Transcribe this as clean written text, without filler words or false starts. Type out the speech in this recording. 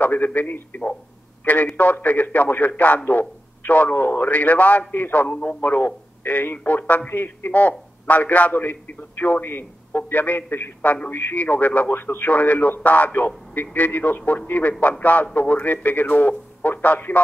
Sapete benissimo che le risorse che stiamo cercando sono rilevanti, sono un numero importantissimo, malgrado le istituzioni ovviamente ci stanno vicino per la costruzione dello stadio, il credito sportivo e quant'altro vorrebbe che lo portassimo.